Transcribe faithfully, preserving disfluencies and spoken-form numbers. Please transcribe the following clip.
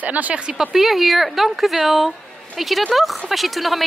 En dan zegt hij papier hier, dank u wel. Weet je dat nog? Of was je toen nog een beetje...